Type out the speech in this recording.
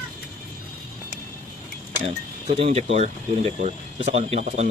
Ayan. So ito yung injector, fuel injector. Ito sa pinapasukan.